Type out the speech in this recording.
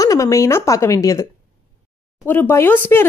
நம்ம மெயினா பார்க்க வேண்டியது. ஒரு பயோஸ்பியர்.